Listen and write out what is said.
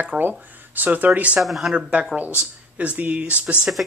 Becquerel. So 3,700 becquerels is the specific